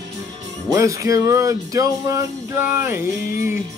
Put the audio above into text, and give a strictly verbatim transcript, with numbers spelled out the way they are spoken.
Whiskey River don't run dry.